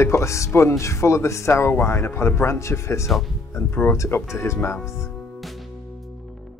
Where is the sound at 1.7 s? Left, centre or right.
Left.